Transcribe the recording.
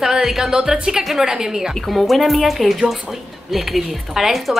Estaba dedicando a otra chica que no era mi amiga. Y como buena amiga que yo soy, le escribí esto. Para esto.